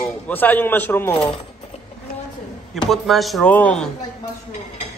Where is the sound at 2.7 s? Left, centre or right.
Centre.